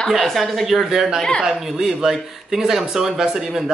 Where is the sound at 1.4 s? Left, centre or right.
Centre.